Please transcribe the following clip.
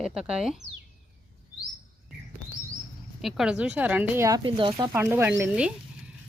ఈతకాయ. ఇక్కడ చూశారండి, యాపిల్ దోశ పండు పండింది.